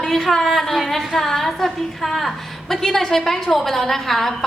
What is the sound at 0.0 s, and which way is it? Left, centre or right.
A woman's voice, centre.